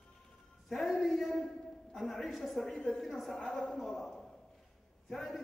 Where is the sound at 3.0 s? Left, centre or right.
Centre.